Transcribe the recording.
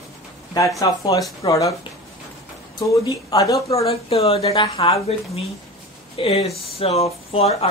That's our first product. So the other product that I have with me is for